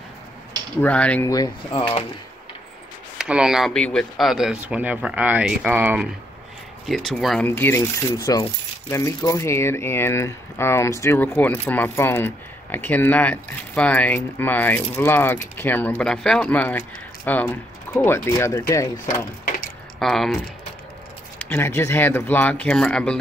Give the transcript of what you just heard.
riding with, how long I'll be with others whenever I get to where I'm getting to. So let me go ahead and still recording from my phone. I cannot find my vlog camera, but I found my cord the other day. So, and I just had the vlog camera, I believe.